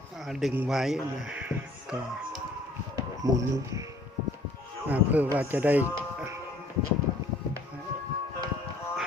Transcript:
ดึงไว้นะ ก็ หมุน เพื่อว่าจะได้